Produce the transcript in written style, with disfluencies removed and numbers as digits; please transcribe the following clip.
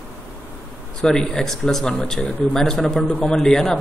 Sorry x plus 1 बचेगा, क्योंकि -1/2 common लिया ना।